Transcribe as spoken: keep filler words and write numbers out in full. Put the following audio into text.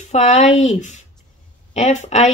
Five, F I.